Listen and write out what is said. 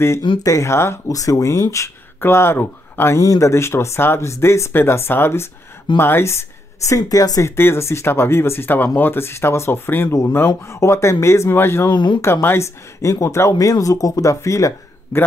Enterrar o seu ente, claro, ainda destroçados, despedaçados, mas sem ter a certeza se estava viva, se estava morta, se estava sofrendo ou não, ou até mesmo imaginando nunca mais encontrar ao menos o corpo da filha.